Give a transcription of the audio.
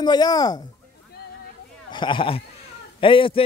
Allá. Ey, este.